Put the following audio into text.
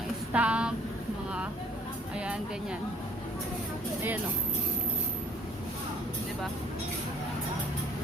Stamp, mga, ayan, ganyan. Ayan o. Diba?